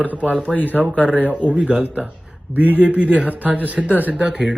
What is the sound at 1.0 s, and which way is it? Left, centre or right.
A man's voice, right.